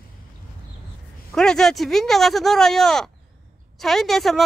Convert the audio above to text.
그래, 저 집인데 가서 놀아요. 차인데서.